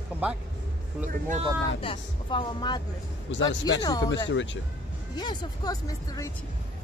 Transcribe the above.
Come back for a little bit more of our madness. Of our madness. Was that especially for Mr. Ritchie? Yes, of course, Mr. Ritchie.